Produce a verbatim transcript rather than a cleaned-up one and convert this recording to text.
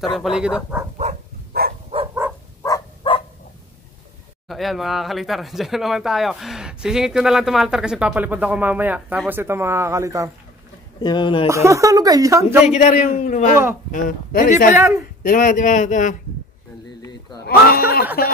Yung paligid oh. Ayan mga kalitar, dyan na naman tayo. Sisingit ko na lang ito mga kalitar kasi papalipad ako mamaya. Tapos ito mga kalitar. Yan na ito. Ano ganyan? Hindi, gitar yung luma. Oh. Ah, hindi pa yan. Di ba, di ba, di ba. Naliliit. Ah!